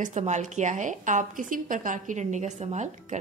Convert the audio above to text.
इस्तेमाल किया है, आप किसी भी प्रकार की डंडी का इस्तेमाल कर।